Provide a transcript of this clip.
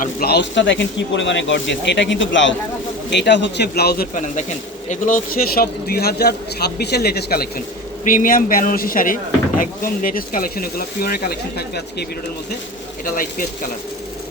আর ব্লাউজটা দেখেন কি পরিমাণে গর্জিয়াস। এটা কিন্তু ব্লাউজ, এটা হচ্ছে ব্লাউজের প্যানেল। দেখেন এগুলো হচ্ছে সব 2026-এর latest collection, premium Banarasi sari, একদম লেটেস্ট কালেকশন। এগুলো পিওরের কালেকশন থাকবে আজকে এই ভিডিওটার মধ্যে। এটা light paste colour.